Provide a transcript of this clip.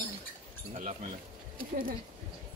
I love me.